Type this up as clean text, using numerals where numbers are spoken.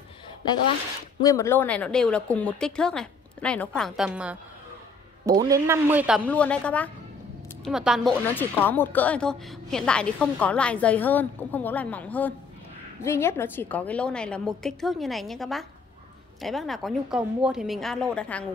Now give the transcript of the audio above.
Đây các bác, nguyên một lô này nó đều là cùng một kích thước này. Cái này nó khoảng tầm 4 đến 50 tấm luôn đấy các bác. Nhưng mà toàn bộ nó chỉ có một cỡ này thôi. Hiện tại thì không có loại dày hơn, cũng không có loại mỏng hơn. Duy nhất nó chỉ có cái lô này là một kích thước như này nha các bác. Đấy, bác nào có nhu cầu mua thì mình alo đặt hàng.